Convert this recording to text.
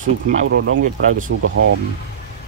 ស៊ូខ្មៅរដងវាប្រើកស៊ូក្រហម។